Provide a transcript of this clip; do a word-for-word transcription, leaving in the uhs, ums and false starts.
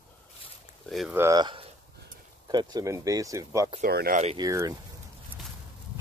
They've uh, cut some invasive buckthorn out of here and